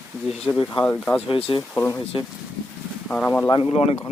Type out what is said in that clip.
যে হিসেবে গাছ হয়েছে, ফলন হয়েছে। আর আমার লাইনগুলো অনেক ঘন।